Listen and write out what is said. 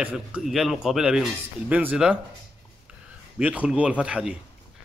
في الجهة المقابلة بنز، البنز ده بيدخل جوه الفتحة دي.